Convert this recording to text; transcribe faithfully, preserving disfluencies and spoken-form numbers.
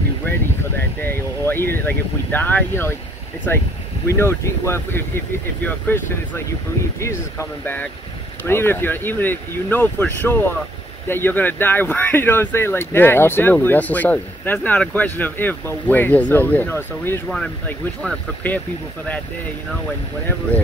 Be ready for that day, or, or even like if we die, you know, it's like we know, well, if, if, if you're a Christian, it's like you believe Jesus is coming back. But even if you're, even if you know for sure that you're gonna die, you know what I'm saying? Like that, Yeah, absolutely. That's a like, certain. That's not a question of if, but when. Yeah, yeah, yeah, yeah. so you know, so we just want to like we just want to prepare people for that day, you know, and whatever. Yeah.